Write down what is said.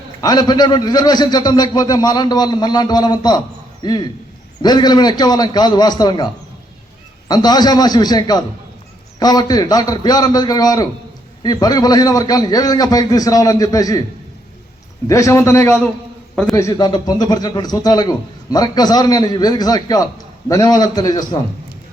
ఆయన పెట్టినటువంటి రిజర్వేషన్ చట్టం లేకపోతే మాలాంటి వాళ్ళు మనలాంటి వాళ్ళమంతా ఈ వేదికల మీద ఎక్కే వాళ్ళం కాదు. వాస్తవంగా అంత ఆషామాషి విషయం కాదు. కాబట్టి డాక్టర్ బిఆర్ అంబేద్కర్ గారు ఈ బడుగు బలహీన వర్గాలను ఏ విధంగా పైకి తీసుకురావాలని చెప్పేసి దేశమంతనే కాదు ప్రతిపేసి దాంట్లో పొందుపరిచినటువంటి సూత్రాలకు మరొక్కసారి నేను ఈ వేదిక సాక్షిగా ధన్యవాదాలు తెలియజేస్తున్నాను.